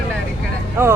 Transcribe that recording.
ఉన్నారు ఇక్కడ. ఓ.